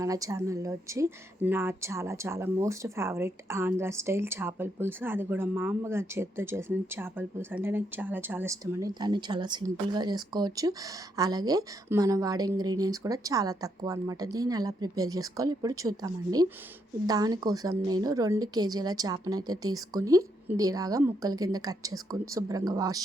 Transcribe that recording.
మన ఛానల్లో వచ్చి నా చాలా చాలా most favourite Andhra style చేపల పులుసు, అది కూడా మా అమ్మగారి చేతితో చేసిన చేపల పులుసు అంటే నాకు చాలా చాలా ఇష్టం అండి. దాన్ని చాలా సింపుల్గా చేసుకోవచ్చు, అలాగే మనం వాడే ఇంగ్రీడియంట్స్ కూడా చాలా తక్కువ అనమాట. దీన్ని ఎలా ప్రిపేర్ చేసుకోవాలి ఇప్పుడు చూద్దామండి. దానికోసం నేను 2 కేజీల చేపనైతే తీసుకుని ఇలాగా ముక్కల కింద కట్ చేసుకుని శుభ్రంగా వాష్